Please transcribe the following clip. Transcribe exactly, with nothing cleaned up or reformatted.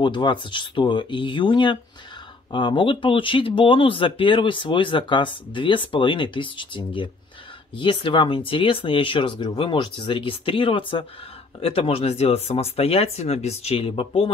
двадцать шестое июня, могут получить бонус за первый свой заказ две с половиной тысячи тенге. Если вам интересно, я еще раз говорю, вы можете зарегистрироваться. Это можно сделать самостоятельно, без чьей-либо помощи.